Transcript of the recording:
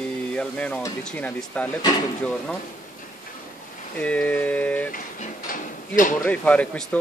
Almeno decina di stalle tutto il giorno. E io vorrei fare questo.